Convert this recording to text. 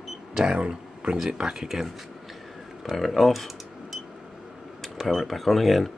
Down brings it back again. Power it off, power it back on again.